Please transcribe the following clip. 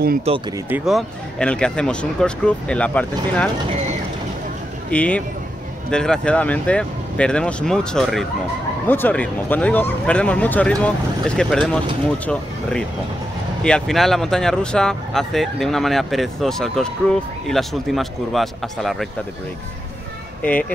Punto crítico en el que hacemos un corkscrew en la parte final y desgraciadamente perdemos mucho ritmo. Mucho ritmo. Cuando digo perdemos mucho ritmo, es que perdemos mucho ritmo. Y al final la montaña rusa hace de una manera perezosa el corkscrew y las últimas curvas hasta la recta de brake.